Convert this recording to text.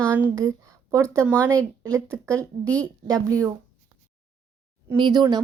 4. பொருத்தமான எழுத்துக்கள் DW. மிதுனம்.